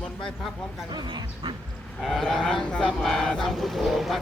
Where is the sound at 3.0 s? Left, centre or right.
Centre.